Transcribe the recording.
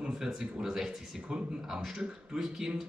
45 oder 60 Sekunden am Stück durchgehend.